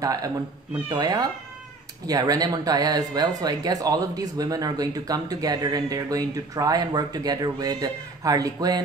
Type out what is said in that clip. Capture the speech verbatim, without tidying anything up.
Montoya. Yeah, Renee Montoya as well. So I guess all of these women are going to come together and they're going to try and work together with Harley Quinn.